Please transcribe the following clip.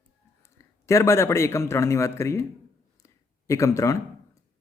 ત્યારબાદ આપણે એકમ 3ની વાત કરીએ. એકમ 3.